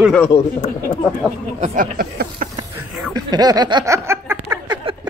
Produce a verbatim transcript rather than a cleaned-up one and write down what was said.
No.